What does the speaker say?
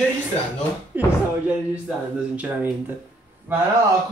Stai registrando? Io stavo già registrando, sinceramente. Ma no.